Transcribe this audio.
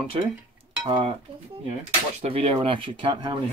Want to, you know, watch the video and actually count how many.